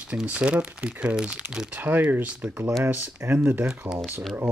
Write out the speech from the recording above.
Interesting setup because the tires, the glass, and the decals are all